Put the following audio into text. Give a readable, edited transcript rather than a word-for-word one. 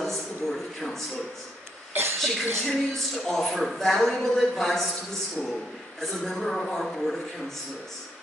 As the Board of Counselors. She continues to offer valuable advice to the school as a member of our Board of Counselors.